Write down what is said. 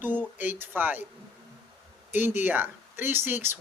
285. India, 36.